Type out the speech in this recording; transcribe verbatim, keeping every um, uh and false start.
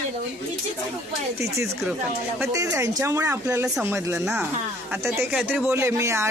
तिचीच कृपा आहे. तिचीच कृपा. मग ते त्यांच्यामुळे आपल्याला समजलं ना. आता ते काहीतरी बोलले मी.